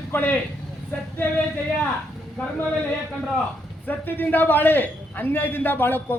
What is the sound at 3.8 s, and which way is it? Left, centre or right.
A man's voice, left.